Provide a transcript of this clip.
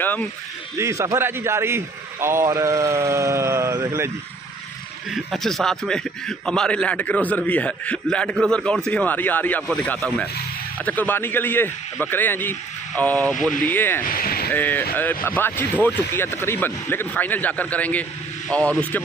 जी सफ़र है जी जारी और देख ले जी। अच्छा, साथ में हमारे लैंड क्रूज़र भी है। लैंड क्रूज़र कौन सी हमारी आ रही है, आपको दिखाता हूँ मैं। अच्छा, कुर्बानी के लिए बकरे हैं जी और वो लिए हैं। बातचीत हो चुकी है तकरीबन, लेकिन फाइनल जाकर करेंगे और उसके।